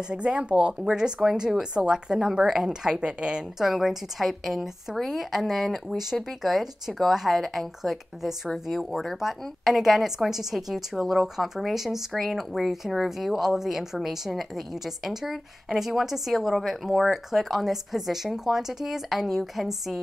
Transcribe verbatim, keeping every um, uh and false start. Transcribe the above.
This example, we're just going to select the number and type it in. So I'm going to type in three, and then we should be good to go ahead and click this review order button. And again, it's going to take you to a little confirmation screen where you can review all of the information that you just entered. And if you want to see a little bit more, click on this position quantities and you can see